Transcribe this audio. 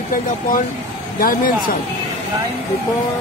Depend upon dimension. Because